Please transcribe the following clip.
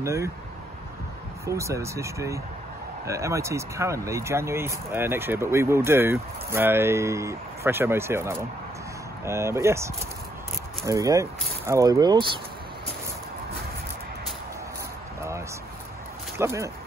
New, full service history. MOT is currently January next year, but we will do a fresh MOT on that one. But yes, there we go. Alloy wheels. Nice. It's lovely, isn't it?